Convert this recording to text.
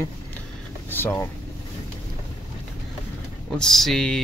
So let's see.